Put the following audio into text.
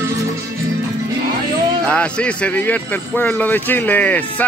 Así se divierte el pueblo de Chile.